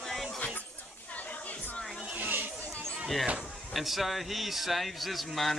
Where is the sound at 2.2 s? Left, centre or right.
Right.